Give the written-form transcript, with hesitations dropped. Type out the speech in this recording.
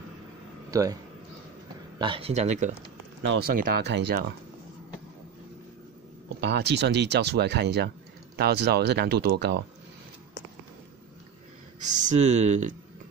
对，来先讲这个，那我算给大家看一下啊。我把它计算机叫出来看一下，大家都知道我这难度多高。4。